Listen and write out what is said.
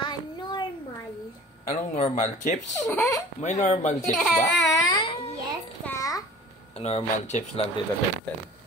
Normal. Anong normal chips? May normal chips ba? Yes, sir. Normal chips lang, Tita Tenten.